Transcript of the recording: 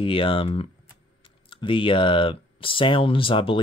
The sounds, I believe.